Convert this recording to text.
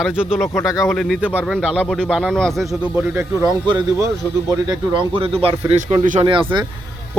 14.5 লক্ষ টাকা হলে নিতে পারবেন। ডালা বডি বানানো আছে, শুধু বডিটা একটু রং করে দিব, শুধু বডিটা একটু রং করে দিব। আর ফ্রেশ কন্ডিশনে আছে।